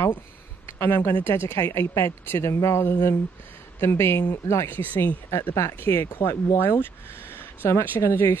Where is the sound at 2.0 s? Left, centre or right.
Left.